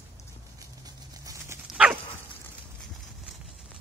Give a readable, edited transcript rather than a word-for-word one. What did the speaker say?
(no speech)